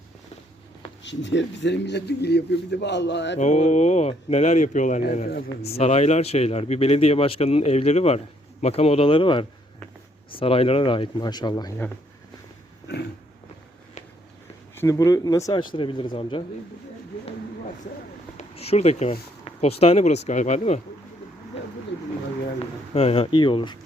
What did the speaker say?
Şimdi bir tane milletvekili yapıyor, bir de bu Allah her tarafa. Oo, neler yapıyorlar neler. Her tarafa. Saraylar şeyler. Bir belediye başkanının evleri var. Makam odaları var. Saraylara layık maşallah yani. Şimdi bunu nasıl açtırabiliriz amca? Varsa Şuradaki mi? Postane burası galiba, değil mi? Burada bunlar yani. Ha ya, iyi olur.